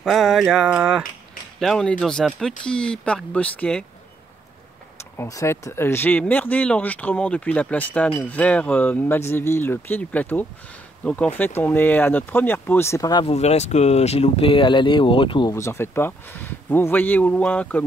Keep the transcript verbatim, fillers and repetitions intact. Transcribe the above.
Voilà. Là, on est dans un petit parc bosquet. En fait, j'ai merdé l'enregistrement depuis la place Stan vers euh, Malzéville, le pied du plateau. Donc en fait, on est à notre première pause. C'est pas grave, vous verrez ce que j'ai loupé à l'aller au retour, vous en faites pas. Vous voyez au loin comme